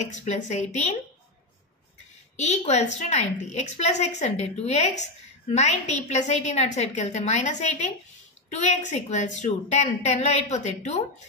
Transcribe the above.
X plus 18 equals to 90. X plus x అంటే 2x, 90 plus 18 అటు సైడ్కి వెళ్తే minus 18, 2x equals to 10, 10లో 8 పోతే 2.